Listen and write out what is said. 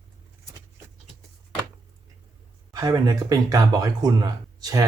ไพ่ใบนี้ก็เป็นการบอกให้คุณนะแชร์